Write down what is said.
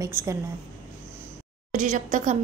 Mix करना है। जी जब तक हम।